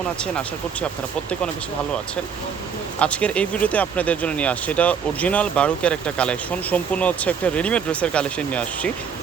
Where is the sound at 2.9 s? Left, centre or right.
Centre.